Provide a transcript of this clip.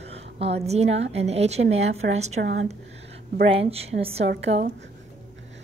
Dinner in HMF restaurant, branch in a circle.